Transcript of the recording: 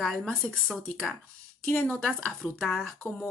Más exótica. Tiene notas afrutadas como